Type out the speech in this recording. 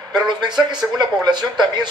Pero los mensajes, según la población, también